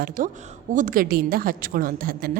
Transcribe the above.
ಊದ್ಗಡ್ಡಿಯಿಂದ ಹಚ್ಕೊಳ್ಳುವಂತಹದ್ದನ್ನು.